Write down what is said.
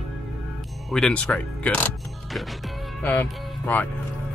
We didn't scrape. Good, good. Right.